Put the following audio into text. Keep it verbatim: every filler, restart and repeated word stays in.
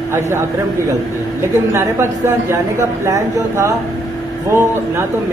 आयशा अकरम की गलती है। लेकिन मीनार पाकिस्तान जाने का प्लान जो था वो ना तो।